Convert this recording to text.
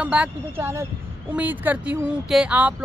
Back to the channel. उम्मीद करती हूँ कि आप।